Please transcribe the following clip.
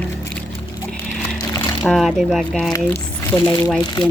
Ah, diba guys? Kulay white yan.